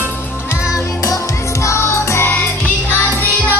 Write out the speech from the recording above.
На Різдво Христове вітати.